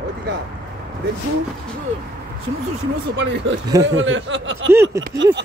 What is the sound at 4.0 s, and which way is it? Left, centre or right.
Speech, right.